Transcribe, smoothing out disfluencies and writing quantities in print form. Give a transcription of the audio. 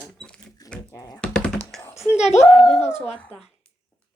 맞아요. 품절이 안 돼서 좋았다.